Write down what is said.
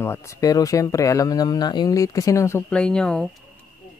Watts. Pero syempre, alam mo naman na yung liit kasi ng supply niya, oh.